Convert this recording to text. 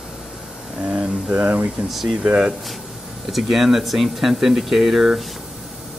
And we can see that it's again that same tenth indicator.